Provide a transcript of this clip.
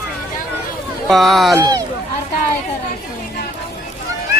पाल. काय करायचं?